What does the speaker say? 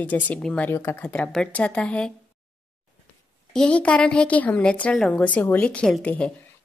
जैसी बीमारियों का खतरा बढ़ जाता है। यही कारण है कि हम नेचुरल रंगों से होली खेलते हैं।